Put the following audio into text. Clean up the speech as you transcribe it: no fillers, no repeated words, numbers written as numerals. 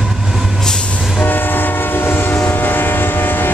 (no speech)